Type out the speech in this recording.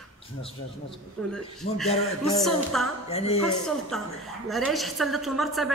شنو المهم داروا السلطة، يعني السلطة العرايش احتلت المرتبة.